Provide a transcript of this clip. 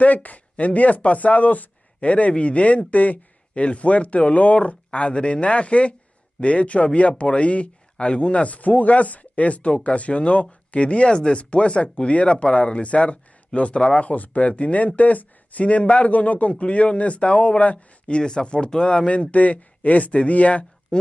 En días pasados era evidente el fuerte olor a drenaje. De hecho, había por ahí algunas fugas. Esto ocasionó que días después acudiera para realizar los trabajos pertinentes. Sin embargo, no concluyeron esta obra y desafortunadamente este día